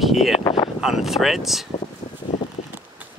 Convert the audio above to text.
Here unthreads.